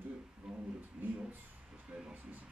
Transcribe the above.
Waaronder het NIOD, dat is het Nederlands Instituut.